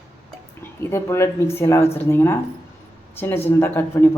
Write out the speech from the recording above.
இதே புல்லட் மிக்சியெல்லாம் வச்சுருந்தீங்கன்னா சின்ன சின்னதாக கட் பண்ணி.